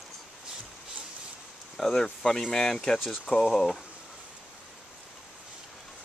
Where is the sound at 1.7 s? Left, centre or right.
Centre.